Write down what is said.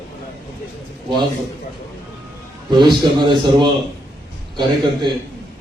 व आज प्रवेश करणारे सर्व कार्यकर्ते.